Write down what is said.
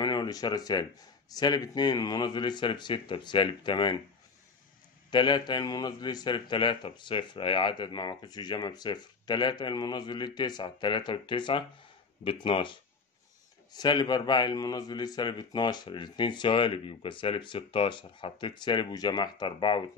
والإشارة سالب. سالب 2 المناظر ليه سالب 6 بسالب 8. 3 المناظر ليه سالب 3 بصفر، أي عدد مع معكوس الجمع بصفر. 3 المناظر ليه 9، 3 و9 ب12. سالب 4 المناظر ليه سالب 12، الاتنين سوالب يبقى سالب 16، حطيت سالب وجمعت 4.